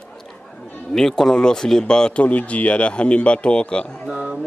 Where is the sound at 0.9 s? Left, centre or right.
Centre.